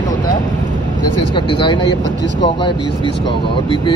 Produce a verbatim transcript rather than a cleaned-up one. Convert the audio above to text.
होता है, जैसे इसका डिज़ाइन है ये पच्चीस का होगा या बीस बीस का होगा, और बीच में।